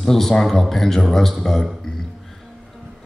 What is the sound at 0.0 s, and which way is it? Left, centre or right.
A man's voice, centre.